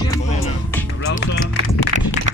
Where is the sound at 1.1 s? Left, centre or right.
Left.